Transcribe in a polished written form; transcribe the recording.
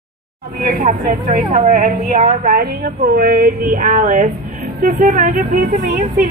I'll be your captain and storyteller, and we are riding aboard the Alice. Just a reminder, please remain seated.